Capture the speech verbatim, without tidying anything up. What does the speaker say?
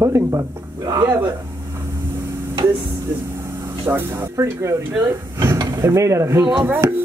Pudding, but Yeah, but this is shock top. Pretty grody. Really? They're made out of meat. Well, all right.